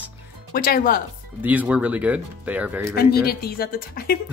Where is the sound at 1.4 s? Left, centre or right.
Centre.